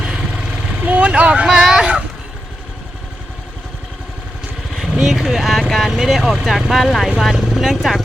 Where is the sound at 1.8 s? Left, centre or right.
Centre.